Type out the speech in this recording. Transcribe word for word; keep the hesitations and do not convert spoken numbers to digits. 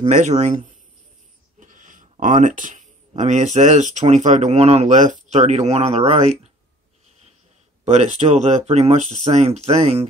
Measuring on it. I mean, it says twenty-five to one on the left, thirty to one on the right, but it's still the pretty much the same thing.